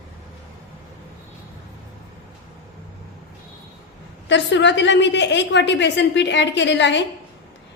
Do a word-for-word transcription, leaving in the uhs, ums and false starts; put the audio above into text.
तर सुरुवातीला मी इथे एक वाटी बेसन पीठ ॲड केलेलं आहे.